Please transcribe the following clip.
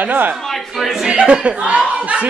Why not? My crazy.